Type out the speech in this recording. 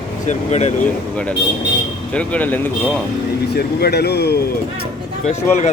చెరుకు గడలు. చెరుకు గడలు. చెరుకు గడలు ఎందుకు బ్రో? ఇవి చెరుకు గడలు ఫెస్టివల్ కదా.